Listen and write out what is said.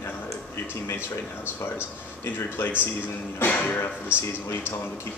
Now, your teammates right now, as far as injury plagued season, now you're out for the season. What do you tell them to keep